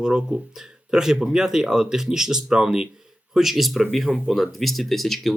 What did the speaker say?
Року, трохи пом'ятий, але технічно справний, хоч і з пробігом понад 200 тисяч км.